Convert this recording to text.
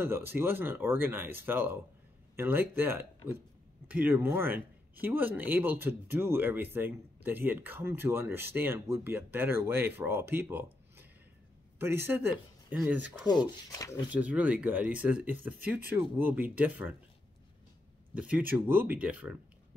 Of those. He wasn't an organized fellow. And like that, with Peter Maurin, he wasn't able to do everything that he had come to understand would be a better way for all people. But he said that in his quote, which is really good, he says, if the future will be different, the future will be different.